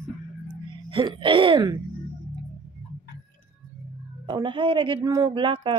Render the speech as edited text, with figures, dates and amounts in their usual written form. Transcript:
Paunahay ra gyud mo glaka.